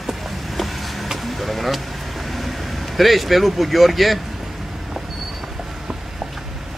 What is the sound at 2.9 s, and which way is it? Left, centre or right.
Speech, centre.